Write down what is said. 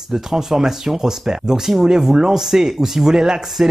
De transformation prospère. Donc si vous voulez vous lancer ou si vous voulez l'accélérer,